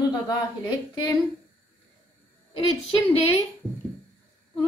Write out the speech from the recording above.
Bunu da dahil ettim. Evet, şimdi bunu